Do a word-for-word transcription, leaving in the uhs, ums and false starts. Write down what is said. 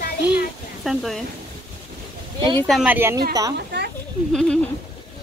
Santo Dios. Aquí está Marianita.